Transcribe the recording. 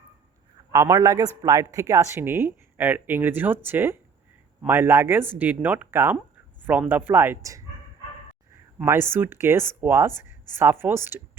আমার luggage flight থেকে আসেনি, এর ইংরেজি হচ্ছে, My luggage did not come from the flight. My suitcase was supposed.